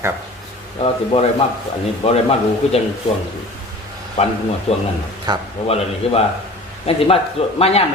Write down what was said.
ครับ แล้วสิบ่ได้มาอันนี้บ่ได้มารู้คือจังช่วง ปันงวดช่วงนั้น ครับ เพราะว่าอะไรนี่คือว่าแม่นสิ มายาม